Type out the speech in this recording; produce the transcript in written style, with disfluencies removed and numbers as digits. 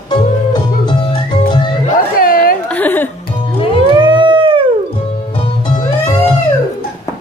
Okay.